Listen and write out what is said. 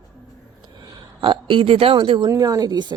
இதுதான் வந்து உண்மையான ரீசன்.